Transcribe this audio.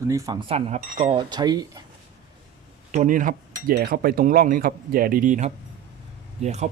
ตัวนี้ฝังสั้นนะครับ ก็ใช้ ตัวนี้นะครับแหย่เข้าไปตรงร่องนี้ครับแหย่ดีๆนะครับ แหย่เข้า